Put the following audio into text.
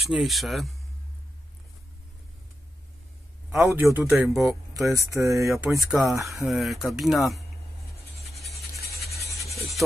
Głośniejsze. Audio tutaj, bo to jest japońska kabina. To